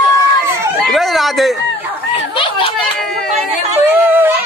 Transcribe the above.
Ra de.